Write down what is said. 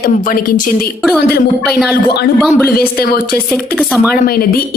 వణికించింది. 334 అణుబాంబులు వేస్తే వచ్చే శక్తికి సమానమైనది.